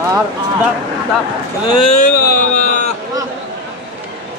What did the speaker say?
আর।